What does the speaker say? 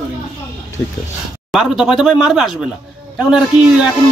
ঠিক আছে। মারবে, দফায় দফায় মারবে, আসবে না। এখন এরা কি এখন?